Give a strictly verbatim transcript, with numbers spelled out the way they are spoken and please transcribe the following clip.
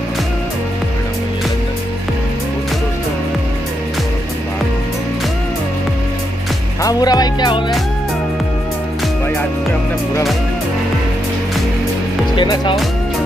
हाँ भूरा भाई क्या हो रहा है? भाई आज हमने भूरा भाई कुछ कहना चाहो?